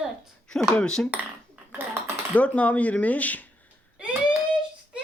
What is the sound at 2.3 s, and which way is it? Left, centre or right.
Speech, left.